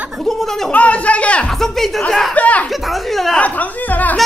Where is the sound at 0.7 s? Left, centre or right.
Left.